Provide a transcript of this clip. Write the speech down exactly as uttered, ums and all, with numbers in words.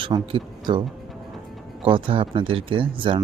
সংক্ষিপ্ত কথা আপনাদেরকে জানানো।